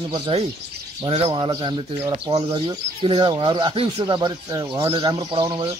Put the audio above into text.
पर्छ है भनेर उहाँलाई चाहिँ हामीले त्यो एउटा पहल गरियो। त्यसले गर्दा उहाँहरू आफै उत्सुकता भएर उहाँहरूले राम्रो पढाउनु भयो।